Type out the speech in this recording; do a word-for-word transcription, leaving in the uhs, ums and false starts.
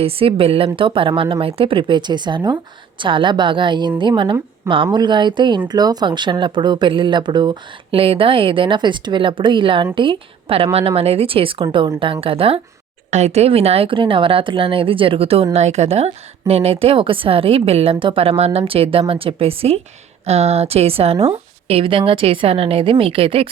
చేసి బెల్లంతో పరమాన్నం అయితే ప్రిపేర్ చేశాను. చాలా బాగా అయ్యింది. మనం మామూలుగా అయితే ఇంట్లో ఫంక్షన్లప్పుడు, పెళ్ళిళ్ళప్పుడు లేదా ఏదైనా ఫెస్టివల్ అప్పుడు ఇలాంటి పరమాన్నం అనేది చేసుకుంటూ ఉంటాం కదా. అయితే వినాయకుని నవరాత్రులు అనేది జరుగుతూ ఉన్నాయి కదా, నేనైతే ఒకసారి బెల్లంతో పరమాన్నం చేద్దామని చెప్పేసి చేశాను. ఏ విధంగా చేశాను అనేది మీకైతే.